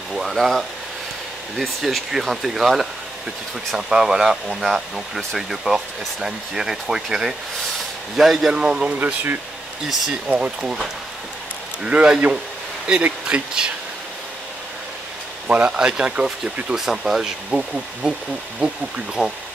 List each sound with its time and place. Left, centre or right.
0.1 s speech: centre
8.9 s speech: right
9.8 s speech: centre
10.3 s speech: centre
11.8 s speech: centre
15.4 s speech: right
19.2 s speech: centre